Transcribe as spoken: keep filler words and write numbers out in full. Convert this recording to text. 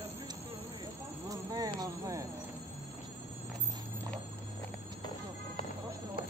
Нужны, нужны.